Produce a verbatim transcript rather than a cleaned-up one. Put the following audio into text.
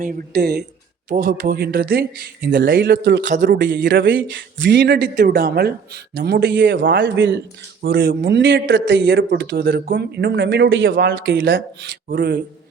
விட்டு போக போகின்றது. இந்த லைலத்துல் கத்ருடைய இரவை வீணடித்து விடாமல் நம்முடைய வாழ்வில் ஒரு முன்னேற்றத்தை ஏற்படுத்துவதற்கும், இன்னும் நம்மினுடைய வாழ்க்கையில் ஒரு.